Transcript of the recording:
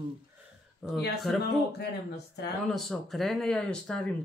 Ja se malo okrenem na stranu. Ona se okrene, ja joj stavim.